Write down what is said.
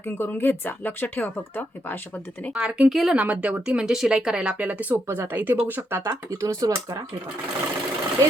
करून घेत जा, लक्षात ठेवा फक्त. हे पहा, अशा पद्धतीने मार्किंग केलं ना मध्यावरती, म्हणजे शिलाई करायला आपल्याला ते सोपं जातं. इथे बघू शकता, आता इथून सुरुवात करा. हे पहा, हे.